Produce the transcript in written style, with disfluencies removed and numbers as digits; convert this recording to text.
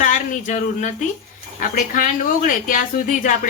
તારની જરૂર નથી. આપણે ખાંડ ઓગળે ત્યાં સુધી જ આપણે.